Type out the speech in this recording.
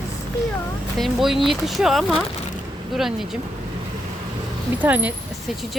Senin boyun yetişiyor ama dur anneciğim. Bir tane seçeceğim.